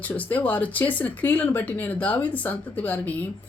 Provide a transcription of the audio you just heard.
చూస్తే, వారు చేసిన క్రియలను బట్టి నేను దావీదు సంతతి వారిని